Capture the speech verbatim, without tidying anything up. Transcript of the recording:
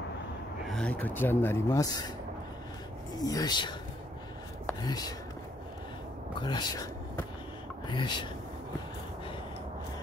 はい、こちらになります。よいしょ。よいしょ。こらしょ。よいしょ。